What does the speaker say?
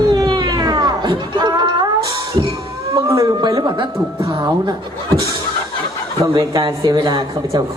มึงลืมไปหรือเปล่านั่นถุงเท้าน่ะ เพื่อเป็นการเสียเวลาข้าพเจ้า